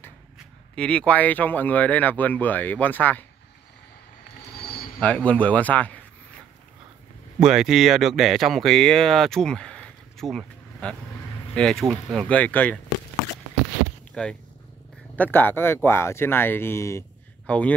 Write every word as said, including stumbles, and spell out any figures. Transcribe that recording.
Thì đi quay cho mọi người, đây là vườn bưởi bonsai. Đấy, vườn bưởi bonsai. Bưởi thì được để trong một cái chum này, chum này. Đấy. Đây là chum, cây cây này. Cây. Tất cả các cái quả ở trên này thì hầu như.